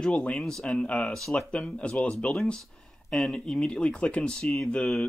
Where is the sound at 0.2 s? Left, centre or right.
Centre.